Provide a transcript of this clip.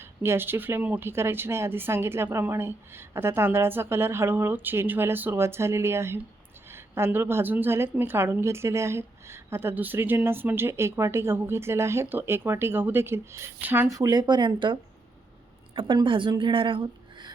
गॅसची फ्लेम मोठी करायची नाही, आधी सांगितल्याप्रमाणे. आता तांदळाचा कलर हळूहळू चेंज व्हायला सुरुवात झालेली आहे. तांदूळ भाजून झालेत, मी काढून घेतलेले आहेत. आता दुसरी जिन्नस म्हणजे एक वाटी गहू घेतलेला आहे. तो एक वाटी गहू देखील छान फुलेपर्यंत आपण भाजून घेणार आहोत.